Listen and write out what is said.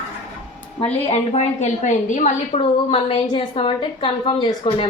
మళ్ళీ ఎండ్ పాయింట్కి వెళ్ళిపోయింది. మళ్ళీ ఇప్పుడు మనం ఏం చేస్తామంటే కన్ఫర్మ్ చేసుకోండి.